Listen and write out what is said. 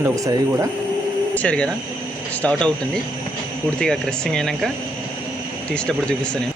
ఒకసారి ఇది కూడా చూసారు కదా, స్టార్ట్ అవుతుంది. పూర్తిగా క్రషింగ్ అయినాక తీసేటప్పుడు చూపిస్తాను నేను.